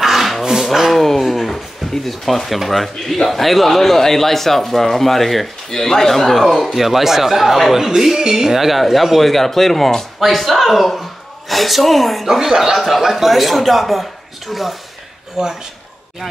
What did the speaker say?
Oh, he just punked him, bro. Hey, look, look, look. Hey, lights out, bro. I'm out of here. Yeah, lights out. Yeah, lights out. Y'all boys. Yeah, y'all boys gotta play tomorrow. Lights out. Lights on. Don't get that laptop. Lights Bro, it's too dark, bro. It's too dark. Watch.